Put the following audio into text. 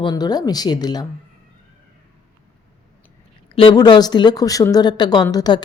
বন্ধুরা, মিশিয়ে দিলাম। লেবু রস দিলে খুব সুন্দর একটা গন্ধ থাকে।